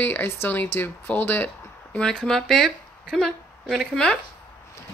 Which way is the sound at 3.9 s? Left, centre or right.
Centre.